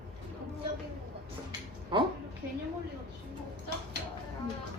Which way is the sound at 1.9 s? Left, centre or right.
Centre.